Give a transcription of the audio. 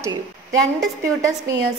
ചെയ്യും. രണ്ട് sputum smears.